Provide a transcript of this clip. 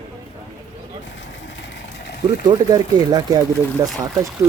ಗುರು ತೋಟಗಾರಿಕೆ ಇಲಾಖೆ ಆಗಿರೋದ್ರಿಂದ ಸಾಕಷ್ಟು.